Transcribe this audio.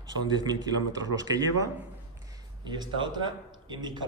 Son 10.000 kilómetros los que lleva. Y esta otra indica